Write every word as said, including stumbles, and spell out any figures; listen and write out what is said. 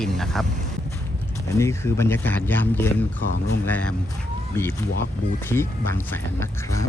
อินนะครับ และนี่คือบรรยากาศยามเย็นของโรงแรม Beach Walk Boutique บางแสนนะครับ